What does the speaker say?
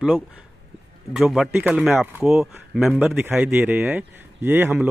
लोग जो वर्टिकल में आपको मेंबर दिखाई दे रहे हैं, ये हम लोग।